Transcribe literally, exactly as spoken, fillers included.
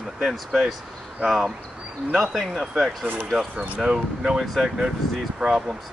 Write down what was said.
In a thin space. Um, nothing affects the ligustrum. No, no insect, no disease problems.